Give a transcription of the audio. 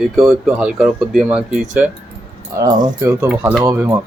একেও একটু হালকার উপর দিয়ে মাখিয়েছে, আর আমাকেও তো ভালোভাবে মাখা।